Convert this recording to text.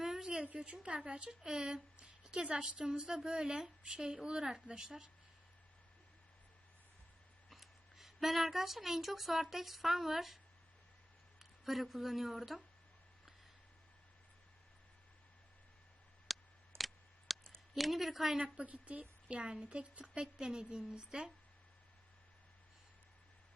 Gerekiyor çünkü arkadaşlar ilk kez açtığımızda böyle şey olur arkadaşlar. Ben arkadaşlar en çok Soartex Fanver'ı kullanıyordum. Yeni bir kaynak paketi yani texture pack denediğinizde.